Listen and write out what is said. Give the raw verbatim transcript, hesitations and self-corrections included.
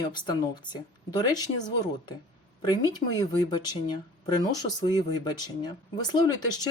Обстановці. Доречні звороти. Прийміть мої вибачення, приношу свої вибачення. Висловлюйте.